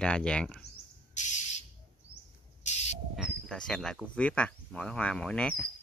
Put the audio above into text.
Đa dạng. Chúng ta xem lại cúc VIP ha, mỗi hoa mỗi nét.